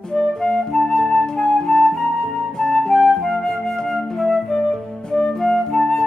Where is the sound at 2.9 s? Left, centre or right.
Centre.